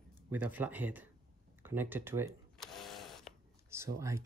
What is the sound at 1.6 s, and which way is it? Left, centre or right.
Cash register, centre.